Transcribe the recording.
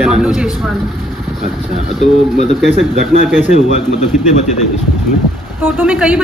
बबलू जायसवाल। अच्छा, तो मतलब कैसे घटना कैसे हुआ, मतलब कितने बच्चे थे इसमें? टोटो में कई।